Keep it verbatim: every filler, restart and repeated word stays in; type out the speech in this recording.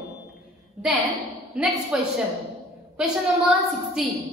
Then next question, question number sixty.